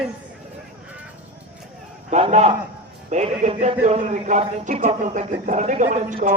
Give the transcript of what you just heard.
బండ బయటికి వెళ్తే రికార్డు నుంచి కొలతలు తగ్గిస్తారని గమనించుకోవాలి.